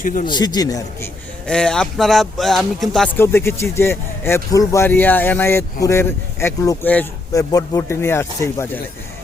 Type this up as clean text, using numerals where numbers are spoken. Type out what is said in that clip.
সিজনে আর কি। আপনারা, আমি কিন্তু আজকেও দেখেছি যে ফুলবাড়িয়া এনায়েতপুরের এক লোক বটবটি নিয়ে আসছে এই বাজারে।